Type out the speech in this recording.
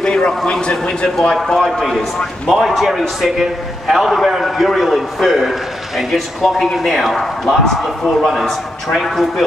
B-Rock wins and wins it by 5 metres. My Jerry second, Aldebaran Uriel in third, and just clocking in now, last of the four runners, Tranquil Bill.